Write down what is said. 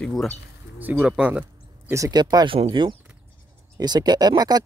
Segura. Segura, panda. Esse aqui é pra Júnior, viu? Esse aqui é macaco.